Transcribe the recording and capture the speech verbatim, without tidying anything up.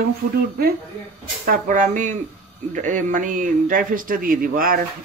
যখন ফুটে উঠবে তারপর আমি মানে ড্রাই ফ্রুটসটা দিয়ে দিব। আর।